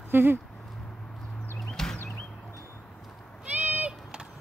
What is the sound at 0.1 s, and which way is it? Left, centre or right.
Speech, right.